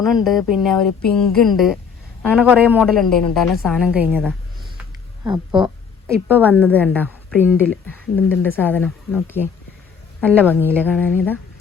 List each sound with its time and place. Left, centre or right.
0.0 s a woman's voice: centre
6.1 s a woman's voice: centre